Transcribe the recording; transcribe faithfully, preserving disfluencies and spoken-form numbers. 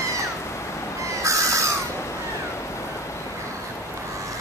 (no speech)